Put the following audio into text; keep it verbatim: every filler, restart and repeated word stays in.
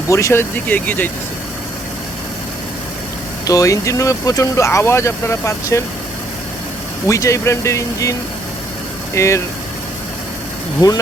বরিশালের দিকে এগিয়ে যাইতেছে। তো ইঞ্জিন রুমে প্রচণ্ড আওয়াজ আপনারা পাচ্ছেন। উইচাই ব্র্যান্ডের ইঞ্জিন এর ঘূর্ণা।